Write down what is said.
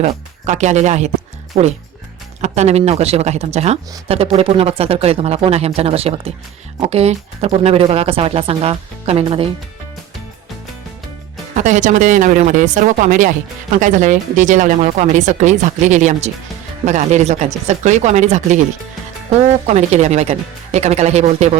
काकी आलेले आहेत पुढे. आत्ता नवीन नगरसेवक आहेत आमच्या ह्या. तर ते पुढे पूर्ण बघचाल तर कळेल तुम्हाला कोण आहे आमच्या नगरसेवक ते. ओके, तर पूर्ण व्हिडिओ बघा, कसा वाटला सांगा कमेंटमध्ये. आता ह्याच्यामध्ये ना व्हिडिओमध्ये सर्व कॉमेडी आहे, पण काय झालंय, डीजे लावल्यामुळे कॉमेडी सगळी झाकली गेली आमची. बघा, लेडीज लोकांची सगळी कॉमेडी झाकली गेली. खूप कॉमेडी केली आम्ही बायकांनी, एकामेकाला हे बोल ते बोल.